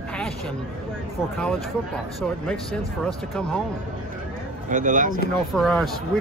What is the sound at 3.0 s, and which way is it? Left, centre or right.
Speech, centre.